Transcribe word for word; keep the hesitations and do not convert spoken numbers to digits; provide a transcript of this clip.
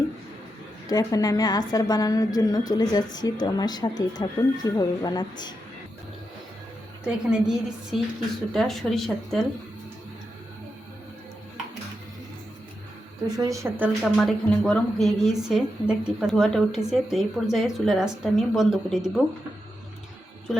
তো এখন আমি আচার বানানোর জন্য চলে যাচ্ছি, তো আমার সাথেই থাকুন কিভাবে বানাচ্ছি। তো এখানে দিয়ে দিচ্ছি কিছুটা সরিষার তেল। তো সরিষার তেলটা আমার এখানে গরম হয়ে গিয়েছে, দেখতে পা ধোঁয়াটা উঠেছে। তো এই পর্যায়ে চুলার আঁচটা আমি বন্ধ করে দিব। চুলা।